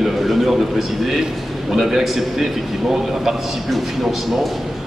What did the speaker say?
L'honneur de présider, on avait accepté effectivement à participer au financement.